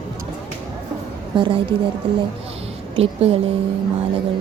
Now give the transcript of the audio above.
Variety തരത്തിലുള്ള ക്ലിപ്പുകൾ, മാലകൾ.